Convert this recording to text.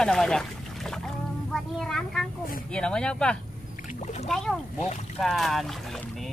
Namanya? Buat nyiram kangkung. Iya, namanya apa? Gayung. Bukan, ini.